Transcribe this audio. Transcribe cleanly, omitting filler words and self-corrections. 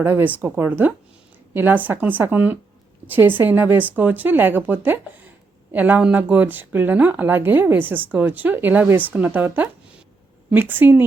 కూడా వేసుకోకూడదు. ఇలా సగం సగం చేసైనా వేసుకోవచ్చు, లేకపోతే ఎలా ఉన్న గోరుచిక్కుళ్ళను అలాగే వేసేసుకోవచ్చు. ఇలా వేసుకున్న తర్వాత మిక్సీని